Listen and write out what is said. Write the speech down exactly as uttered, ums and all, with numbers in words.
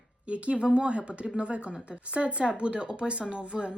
Які вимоги потрібно виконати? Все це буде описано в.